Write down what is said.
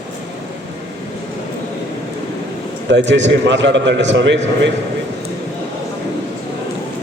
దయచేసి మాట్లాడద్దండి స్వామి.